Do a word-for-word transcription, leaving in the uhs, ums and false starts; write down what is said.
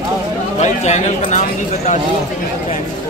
भाई चैनल का नाम भी बता दियो। चैनल।